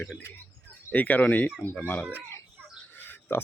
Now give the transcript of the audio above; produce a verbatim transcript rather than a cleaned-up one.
ফেলি, এই কারণেই আমরা মারা যাই। তো।